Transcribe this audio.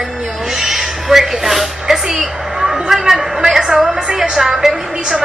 Nyo, work it out. Kasi buhay may asawa, masaya siya, pero hindi siya.